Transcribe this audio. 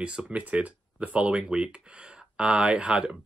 Submitted the following week. I had